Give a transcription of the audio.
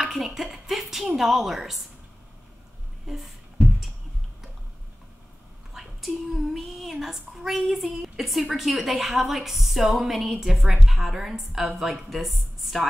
Kidding. $15. 15. What do you mean? That's crazy. It's super cute. They have like so many different patterns of like this style.